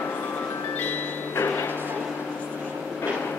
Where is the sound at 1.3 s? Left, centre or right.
Left.